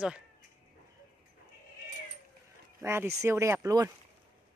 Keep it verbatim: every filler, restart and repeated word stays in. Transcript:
Rồi. Hoa thì siêu đẹp luôn.